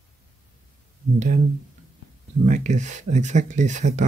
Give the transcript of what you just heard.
And then the Mac is exactly set